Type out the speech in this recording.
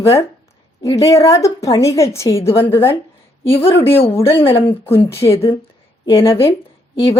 இவர் இடையறாது பணிகள் செய்து வந்ததால் இவருடைய உடல் நலம் குன்றியது. எனவே இவர்